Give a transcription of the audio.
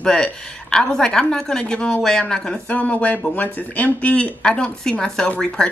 But I was like, I'm not gonna give them away. I'm not gonna throw them away. But once it's empty, I don't see myself repurchasing.